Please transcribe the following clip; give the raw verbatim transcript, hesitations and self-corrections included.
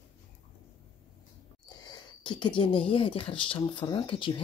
الكيكه ديالنا هي هذه، خرجتها من الفران كتجي.